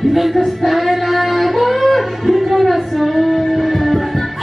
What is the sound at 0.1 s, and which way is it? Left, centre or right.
Music, centre.